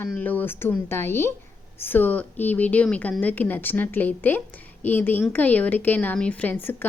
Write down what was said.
ఛానల్లో వస్తూ ఉంటాయి. సో ఈ వీడియో మీకు అందరికీ నచ్చినట్లయితే ఇది ఇంకా ఎవరికైనా మీ ఫ్రెండ్స్కి.